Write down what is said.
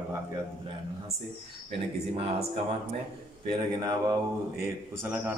භාග්‍යවත් බුදුරජාණන් වහන්සේ. වෙන කිසිම හාස්කමක් නැහැ. පෙර ගෙනාවා වූ ඒ කුසල.